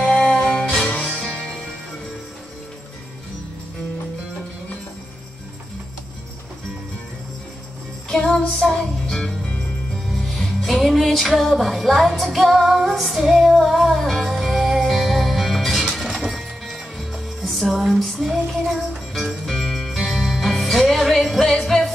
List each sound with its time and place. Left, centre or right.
0.0 s music: centre
1.2 s music: centre
8.1 s music: centre
10.1 s music: centre